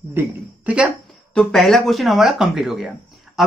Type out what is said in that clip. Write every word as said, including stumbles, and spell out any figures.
Degree, ठीक है। तो पहला क्वेश्चन हमारा कंप्लीट हो गया। अब।